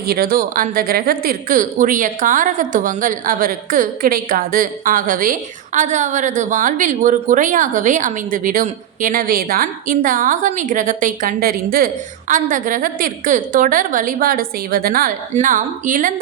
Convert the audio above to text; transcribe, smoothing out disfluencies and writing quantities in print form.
அந்த கிரகத்திற்கு உரிய காரகத்துவங்கள் அவருக்கு கிடைக்காது. ஆகவே அது அவரது வாழ்வில் ஒரு குறையாகவே அமைந்துவிடும். எனவேதான் இந்த ஆகமி கிரகத்தை கண்டறிந்து அந்த கிரகத்திற்கு தொடர் வழிபாடு செய்வதனால் நாம் இழந்த